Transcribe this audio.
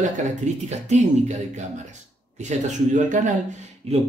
Las características técnicas de cámaras, que ya está subido al canal y lo